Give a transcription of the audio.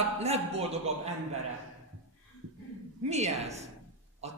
Legboldogabb embere. Mi ez? A